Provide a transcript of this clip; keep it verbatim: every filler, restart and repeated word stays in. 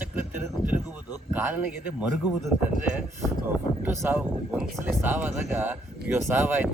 ಚಕ್ರ ತಿರುಗು ತಿರುಗುವುದು ಕಾಲನ ಎದೆ ಮರುಗುವುದು ಅಂತಂದರೆ, ಹುಟ್ಟು ಸಾವು, ಒಂದ್ಸಲಿ ಸಾವಾದಾಗ ಅಯ್ಯೋ ಸಾವಾಯ್ತು.